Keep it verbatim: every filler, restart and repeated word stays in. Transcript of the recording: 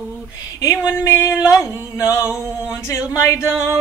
It won't be long now until my darling.